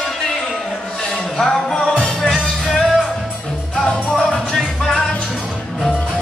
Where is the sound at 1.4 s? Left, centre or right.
Centre.